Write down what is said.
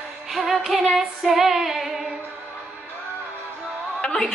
How can I say? Oh my